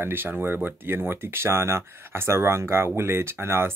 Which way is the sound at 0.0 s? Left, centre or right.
Right.